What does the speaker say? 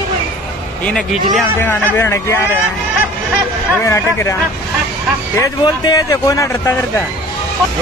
इन्हें खींच लिया हम आने बेरना क्या रहा है, कोई नाटक रहा। तेज बोलते हैं, कोई ना डरता डरता।